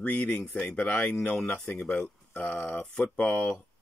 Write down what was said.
Reading thing, but I know nothing about football.